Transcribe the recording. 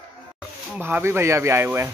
भाभी भैया भी आए हुए हैं।